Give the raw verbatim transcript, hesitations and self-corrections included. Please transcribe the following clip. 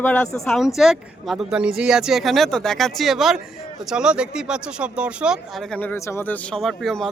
এবার আসছে sound check, মাধবদা নিজেই আছে এখানে, তো দেখাচ্ছি এবার। তো চলো, দেখতেই পাচ্ছ সব দর্শক, আর এখানে রয়েছে আমাদের সবার প্রিয়।